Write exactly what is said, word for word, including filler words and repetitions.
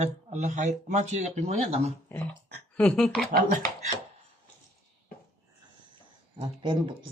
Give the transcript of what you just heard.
Allah hayır. Ama şey yapayım o ya ama. Allah. Benim bu.